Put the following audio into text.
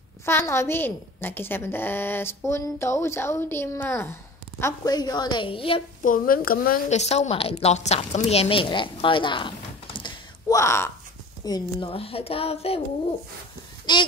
番外篇，Lucky Seven Days 半島酒店啊，upgrade 咗我哋一半咁樣嘅收埋落閘咁嘅嘢咩嚟咧？開啦！哇！原來係咖啡壺。呢